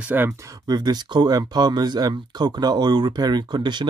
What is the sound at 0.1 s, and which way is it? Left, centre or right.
Speech, right.